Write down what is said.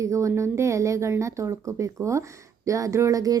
ಈಗ ಒಂದೊಂದೇ ಎಲೆಗಳನ್ನ ತೊಳ್ಕೊಬೇಕು. ಅದರೊಳಗೆ.